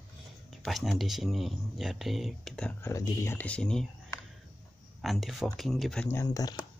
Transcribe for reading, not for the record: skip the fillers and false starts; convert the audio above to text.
Kipasnya di sini. Jadi kita kalau dilihat di sini anti fogging kipasnya ntar.